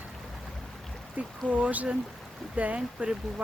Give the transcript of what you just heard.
Ти кожен день перебуваєш.